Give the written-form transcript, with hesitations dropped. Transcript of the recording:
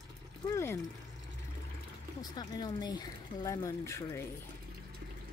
Brilliant. What's happening on the lemon tree?